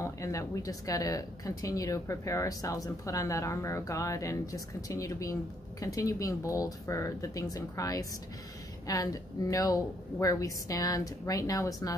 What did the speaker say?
And that we just got to continue to prepare ourselves and put on that armor of God and just continue being bold for the things in Christ and know where we stand. Right now is not